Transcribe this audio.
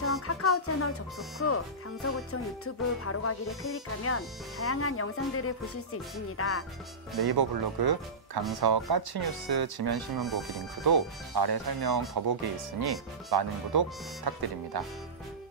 카카오 채널 접속 후 강서구청 유튜브 바로가기를 클릭하면 다양한 영상들을 보실 수 있습니다. 네이버 블로그 강서 까치뉴스 지면신문 보기 링크도 아래 설명 더보기에 있으니 많은 구독 부탁드립니다.